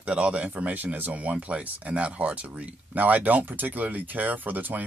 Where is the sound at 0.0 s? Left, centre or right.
Right.